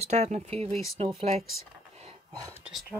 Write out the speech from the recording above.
Just adding a few wee snowflakes. Oh, just